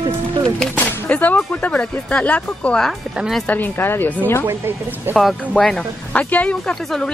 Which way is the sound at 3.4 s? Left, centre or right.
Left.